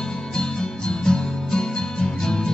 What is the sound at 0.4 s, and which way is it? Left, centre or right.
Music, left.